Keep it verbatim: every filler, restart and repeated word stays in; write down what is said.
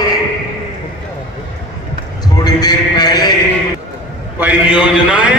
थोड़ी देर पहले ही परियोजनाएं।